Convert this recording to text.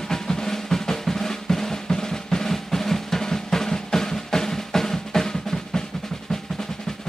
(no speech)